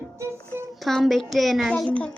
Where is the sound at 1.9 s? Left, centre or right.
Centre.